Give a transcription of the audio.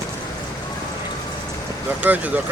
Deqekê, deqekê.